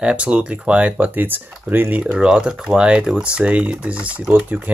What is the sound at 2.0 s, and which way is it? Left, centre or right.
Speech, centre.